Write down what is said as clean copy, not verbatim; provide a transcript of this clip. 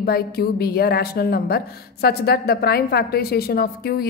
By q be a rational number such that the prime factorization of q.